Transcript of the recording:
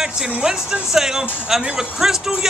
In Winston-Salem. I'm here with Crystal.